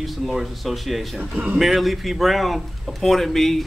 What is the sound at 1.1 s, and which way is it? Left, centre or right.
Speech, right.